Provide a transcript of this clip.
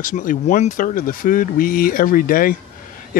Approximately 1/3 of the food we eat every day.